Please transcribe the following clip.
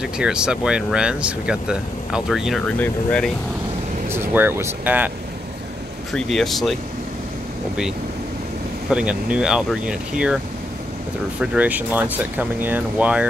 Here at Subway and Renz, we got the outdoor unit removed already. This is where it was at previously. We'll be putting a new outdoor unit here with the refrigeration line set coming in, wire.